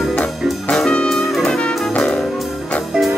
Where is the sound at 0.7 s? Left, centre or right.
Centre.